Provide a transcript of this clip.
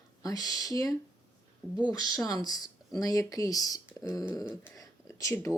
А ще був шанс на якийсь чи